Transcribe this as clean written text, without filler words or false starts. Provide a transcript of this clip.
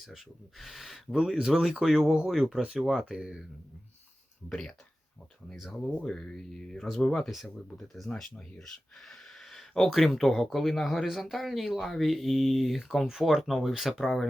Що з великою вагою працювати бред. От вниз головою, і розвиватися ви будете значно гірше. Окрім того, коли на горизонтальній лаві і комфортно, ви все правильно.